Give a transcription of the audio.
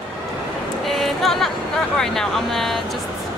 No, not right now. I'm just.